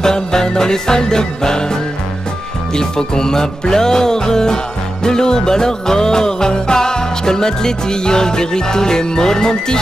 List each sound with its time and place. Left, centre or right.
0.0 s music: centre